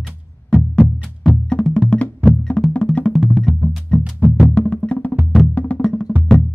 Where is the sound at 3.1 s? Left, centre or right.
Centre.